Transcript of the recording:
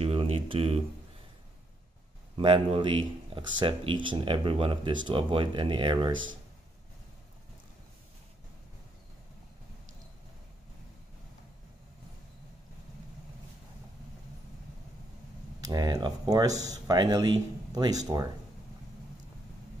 You will need to manually accept each and every one of this to avoid any errors. And of course, finally, Play Store.